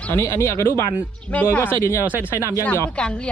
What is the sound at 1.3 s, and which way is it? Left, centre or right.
Speech, left.